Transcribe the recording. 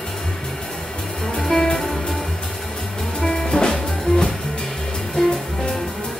(no speech)